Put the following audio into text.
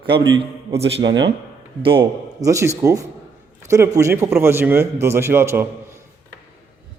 Kabli od zasilania do zacisków, które później poprowadzimy do zasilacza.